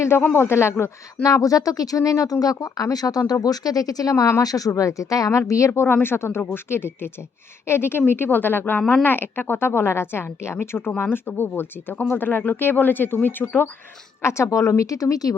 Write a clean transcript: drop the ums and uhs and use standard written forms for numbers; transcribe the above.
তখন বলতে লাগলো, না বোঝার তো কিছু নেই নতুন কাকু, আমি স্বতন্ত্র বোসকে দেখেছিলাম আমার শ্বশুরবাড়িতে, তাই আমার বিয়ের পরও আমি স্বতন্ত্র বোসকে দেখতে চাই। এদিকে মিটি বলতে লাগলো, আমার না একটা কথা বলার আছে আন্টি, আমি ছোট মানুষ তবুও বলছি। তখন বলতে লাগলো, কে বলেছে তুমি ছোট? আচ্ছা বলো মিটি, তুমি কি?